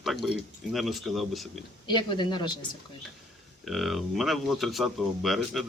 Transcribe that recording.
Так би, мабуть, сказав би собі. І як ви день народження святкуєте? У мене було 30 березня.